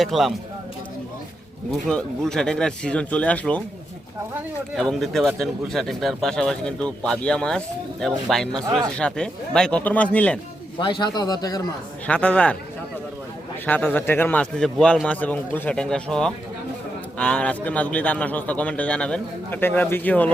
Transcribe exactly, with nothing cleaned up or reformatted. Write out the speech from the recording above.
দেখলাম গুলশা ট্যাংরার সিজন চলে আসলো এবং দেখতে পাচ্ছেন গুলশা ট্যাংরার পাশাপাশি কিন্তু পাবিয়া মাছ এবং বাইম মাছ রয়েছে সাথে। ভাই, কত মাছ নিলেন? ভাই, সাত হাজার টাকার মাছ। সাত হাজার, সাত হাজার টাকার মাছ নিচে বোয়াল মাছ এবং গুলশা ট্যাংরা সহ। আর আজকে মাছগুলি দাম না সস্তা, কমেন্টে জানাবেন। ট্যাংরা বিক্রি হলো।